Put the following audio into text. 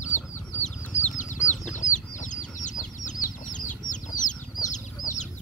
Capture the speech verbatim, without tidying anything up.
(no speech)